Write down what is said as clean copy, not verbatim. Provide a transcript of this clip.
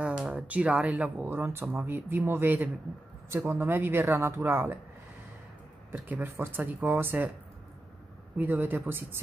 girare il lavoro. Insomma, vi muovete, secondo me vi verrà naturale, perché per forza di cose vi dovete posizionare.